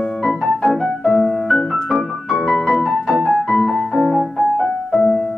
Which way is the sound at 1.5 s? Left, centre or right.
Centre.